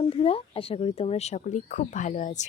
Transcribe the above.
বন্ধুরা, আশা করি তোমরা সকলেই খুব ভালো আছো।